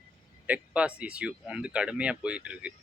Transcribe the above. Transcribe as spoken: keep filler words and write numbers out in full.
Tech pass issue வந்து கடுமையாக போயிட்டுருக்கு.